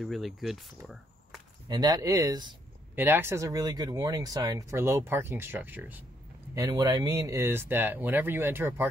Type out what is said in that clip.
Really good for. And that is, it acts as a really good warning sign for low parking structures. And what I mean is that whenever you enter a